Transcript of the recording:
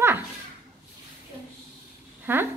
Ha?